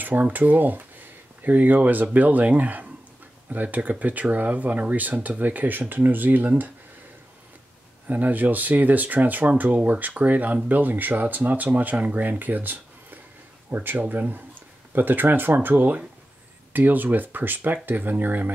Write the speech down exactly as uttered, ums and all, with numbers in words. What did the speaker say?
Transform tool. Here you go is a building that I took a picture of on a recent vacation to New Zealand. And as you'll see, this transform tool works great on building shots, not so much on grandkids or children. But the transform tool deals with perspective in your image.